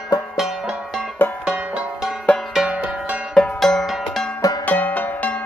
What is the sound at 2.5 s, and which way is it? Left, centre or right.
Music, centre.